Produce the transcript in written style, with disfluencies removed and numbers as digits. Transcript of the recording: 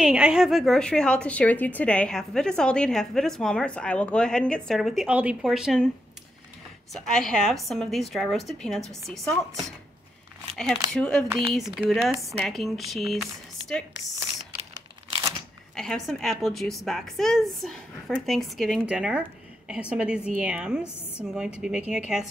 I have a grocery haul to share with you today. Half of it is Aldi and half of it is Walmart, so I will go ahead and get started with the Aldi portion. So I have some of these dry roasted peanuts with sea salt. I have two of these Gouda snacking cheese sticks. I have some apple juice boxes for Thanksgiving dinner. I have some of these yams. I'm going to be making a